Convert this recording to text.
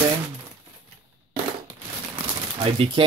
I became